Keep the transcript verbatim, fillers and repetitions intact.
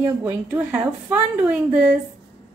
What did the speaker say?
We are going to have fun doing this.